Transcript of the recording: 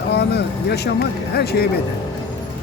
Anı yaşamak her şeye bedel.